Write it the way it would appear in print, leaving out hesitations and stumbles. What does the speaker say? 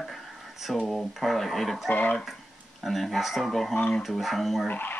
Till probably like 8 o'clock, and then he'll still go home, do his homework.